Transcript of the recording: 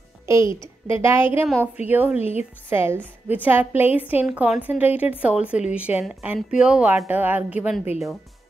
8. The diagram of Rhoeo leaf cells which are placed in concentrated salt solution and pure water are given below.